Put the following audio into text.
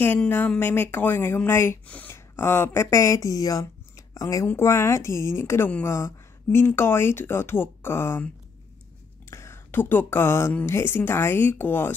Trend meme coin ngày hôm nay. Pepe thì ngày hôm qua ấy, thì những cái đồng meme coin thuộc hệ sinh thái của.